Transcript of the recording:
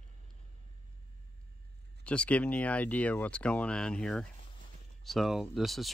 Just giving you the idea of what's going on here. So this is